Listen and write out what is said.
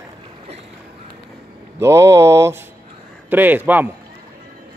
2, 3, vamos.